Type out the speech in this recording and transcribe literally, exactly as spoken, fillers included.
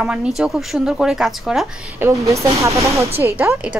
আমার নিচেও খুব সুন্দর করে কাজ করা এবং ড্রেসের হাতাটা হচ্ছে এটা, এটা।